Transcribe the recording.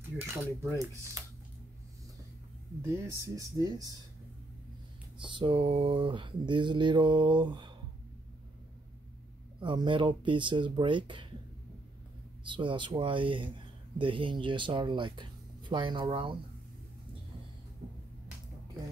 Usually breaks. This is this. So these little metal pieces break, so that's why the hinges are like flying around. Okay.